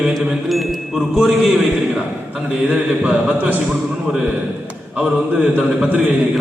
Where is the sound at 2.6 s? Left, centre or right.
Centre.